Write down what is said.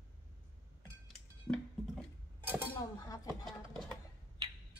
ก็นม half and half นะคะ